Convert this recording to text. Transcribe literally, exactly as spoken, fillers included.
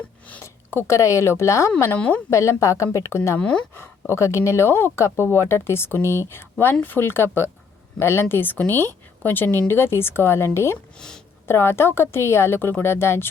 Cooker అయ్యే లోపల మనము బెల్లం పాకం పెట్టుకుందాము. ఒక గిన్నెలో ఒక కప్పు వాటర్ తీసుకుని one full cup బెల్లం తీసుకుని కొంచెం నిండుగా తీసుకోవాలండి. తర్వాత ఒక త్రీ యాలకులు కూడా దంచు.